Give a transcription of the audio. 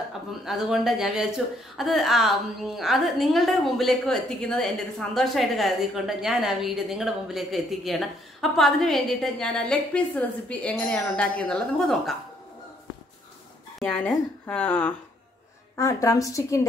അപ്പം അതുകൊണ്ട് ഞാൻ വിചാരിച്ചു അത് നിങ്ങളുടെ മുമ്പിലേക്ക് എത്തിക്കുന്നത് എന്റെ ഒരു സന്തോഷമായിട്ട് കരുതിക്കൊണ്ട് ഞാൻ ആ വീഡിയോ നിങ്ങളുടെ മുമ്പിലേക്ക് എത്തിക്കുകയാണ്. അപ്പോൾ അതിന് വേണ്ടിയിട്ട് ഞാൻ ആ leg piece recipe എങ്ങനെയാണ് ഉണ്ടാക്കിയെന്നുള്ളത് നമുക്ക് നോക്കാം. ഞാൻ ആ ഡ്രം സ്റ്റിക്കിന്റെ